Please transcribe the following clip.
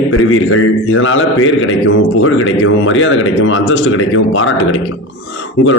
பெறுவீர்கள். இதனால் பேர் கிடைக்கும், புகழ் கிடைக்கும், மரியாதை கிடைக்கும், அந்தஸ்து கிடைக்கும், பாராட்டு கிடைக்கும். உங்களோட.